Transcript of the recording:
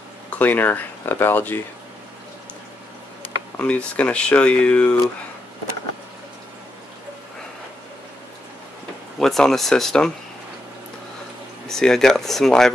Cleaner of algae. I'm just going to show you what's on the system. You see I got some live